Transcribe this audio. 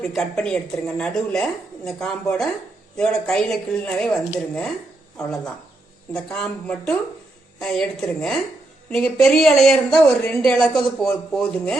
இப்படி கட் பண்ணி எடுத்துருங்க. நடுவில் இந்த காம்போட இதோட கையில் கிள்ளினாவே வந்துருங்க. அவ்வளோதான். இந்த காம்பு மட்டும் எடுத்துருங்க. நீங்கள் பெரிய இலையாக இருந்தால் ஒரு 2 இலைக்கு அது போதுங்க.